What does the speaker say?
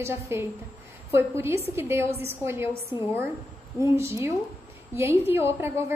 Feita. Foi por isso que Deus escolheu o Senhor, ungiu e enviou para governar.